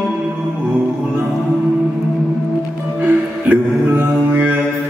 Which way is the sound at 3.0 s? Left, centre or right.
Right.